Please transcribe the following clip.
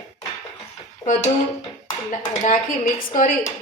બધું નાખી મિક્સ કરી.